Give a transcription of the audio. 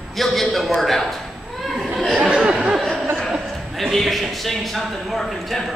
He'll get the word out. Maybe you should sing something more contemporary.